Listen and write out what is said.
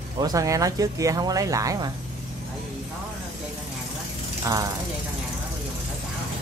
Ủa sao nghe nói trước kia không có lấy lãi mà? Tại vì nó vay ngân hàng đó. À. Nó vay ngân hàng đó, bây giờ mình phải trả lại.